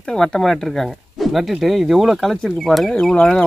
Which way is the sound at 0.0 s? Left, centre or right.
Centre.